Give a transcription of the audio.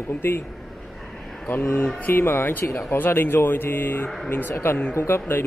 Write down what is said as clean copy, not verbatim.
Công ty. Còn khi mà anh chị đã có gia đình rồi thì mình sẽ cần cung cấp đầy đủ.